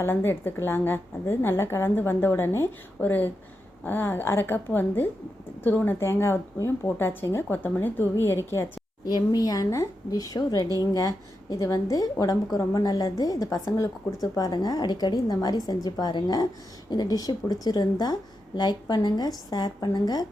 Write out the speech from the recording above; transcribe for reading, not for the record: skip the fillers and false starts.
கலந்து எடுத்துக்கலாங்க. அது நல்லா கலந்து வந்த உடனே ஒரு அரை கப் வந்து துருவின தேங்காயும் போட்டாச்சுங்க. கொத்தமல்லியும் தூவி இறக்கியாச்சு. எம்மியான டிஷ்ஷும் ரெடிங்க. இது வந்து உடம்புக்கு ரொம்ப நல்லது. இது பசங்களுக்கு கொடுத்து பாருங்கள். அடிக்கடி இந்த மாதிரி செஞ்சு பாருங்கள். இந்த டிஷ்ஷு பிடிச்சிருந்தா லைக் பண்ணுங்கள், ஷேர் பண்ணுங்கள்.